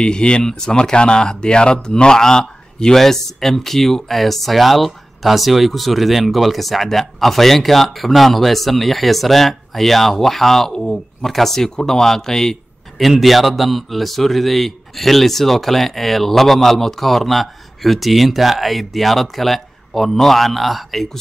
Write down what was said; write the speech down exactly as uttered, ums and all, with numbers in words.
Yihiin islamarkaana ah diyaarad nooca U S M Q sagaal, taasi oo ay kusoo rideen gobolka Sacda. Afhayeenka xubnahan hubeysan Yaxya Sareec ayaa waxa uu markaasi ku dhawaaqay in diyaaraddan lasoo riday, xilli sidoo kale ee laba maalmood ka horna Xuutiyiinta ay diyaarad kale oo noocan ah ay ku.